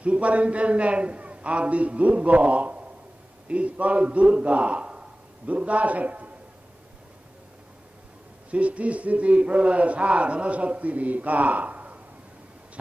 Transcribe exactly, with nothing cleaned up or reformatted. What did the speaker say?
Superintendent of this Durga is called Durga, Durga Shakti. Srishti Sthiti Pralaya Sadhana Shakti Reka.